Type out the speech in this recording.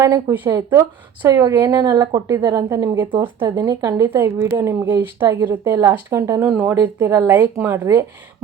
ಖುಷಿ ಆಯಿತು. ಸೊ ಇವಾಗ ಏನೇನೆಲ್ಲ ಕೊಟ್ಟಿದ್ದಾರೆ ಅಂತ ನಿಮಗೆ ತೋರಿಸ್ತಾ ಇದ್ದೀನಿ. ಖಂಡಿತ ಈ ವಿಡಿಯೋ ನಿಮಗೆ ಇಷ್ಟ ಆಗಿರುತ್ತೆ. ಲಾಸ್ಟ್ ಗಂಟನೂ ನೋಡಿರ್ತೀರ, ಲೈಕ್ ಮಾಡಿರಿ.